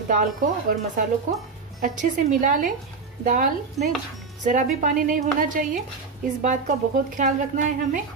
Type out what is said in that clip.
दाल को और मसालों को अच्छे से मिला लें। दाल में ज़रा भी पानी नहीं होना चाहिए, इस बात का बहुत ख्याल रखना है हमें।